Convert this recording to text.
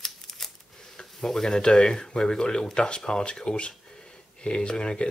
What we're going to do, where we've got little dust particles, is we're going to get